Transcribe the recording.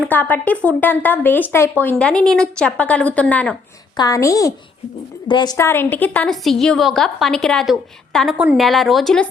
కాబట్టి ఫుడ్ అంతా వేస్ట్ అయిపోయింది అని నేను చెప్పగలుగుతున్నాను. కానీ రెస్టారెంట్కి తను సీఈఓగా పనికిరాదు. తనకు నెల రోజులు.